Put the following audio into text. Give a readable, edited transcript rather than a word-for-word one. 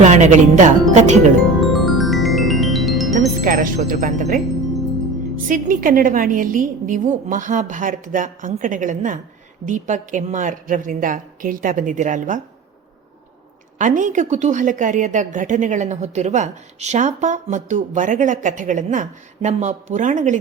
ಪುರಾಣಗಳಿಂದ ಕಥೆಗಳು. ನಮಸ್ಕಾರ ಶ್ರೋತೃ ಬಾಂಧವರೇ, ಸಿಡ್ನಿ ಕನ್ನಡವಾಣಿಯಲ್ಲಿ ನೀವು ಮಹಾಭಾರತದ ಅಂಕಣಗಳನ್ನು ದೀಪಕ್ MR ರವರಿಂದ ಕೇಳ್ತಾ ಬಂದಿದ್ದೀರಾ ಅಲ್ವಾ? ಅನೇಕ ಕುತೂಹಲಕಾರಿಯಾದ ಘಟನೆಗಳನ್ನು ಹೊತ್ತಿರುವ ಶಾಪ ಮತ್ತು ವರಗಳ ಕಥೆಗಳನ್ನು ನಮ್ಮ ಪುರಾಣಗಳಿಂದ.